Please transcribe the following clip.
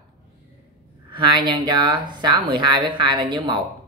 2 nhân cho 6 12 với 2 lên dưới 1.